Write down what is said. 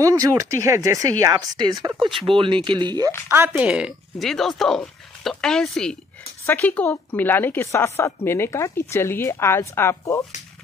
गूंज उठती है जैसे ही आप स्टेज पर कुछ बोलने के लिए आते हैं। जी दोस्तों, तो ऐसी सखी को मिलाने के साथ साथ मैंने कहा कि चलिए आज आपको।